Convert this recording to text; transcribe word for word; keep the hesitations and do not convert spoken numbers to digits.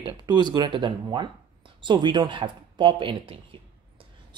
two is greater than one, so we don't have to pop anything here.